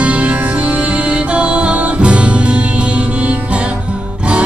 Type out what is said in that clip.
いつの日にか。